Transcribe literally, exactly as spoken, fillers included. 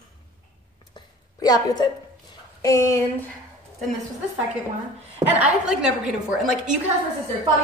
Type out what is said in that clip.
Pretty happy with it. And then this was the second one. And I've like never painted before. And like you can ask my sister, Fabi.